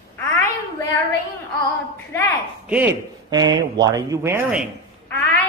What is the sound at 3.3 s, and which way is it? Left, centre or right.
Speech, centre.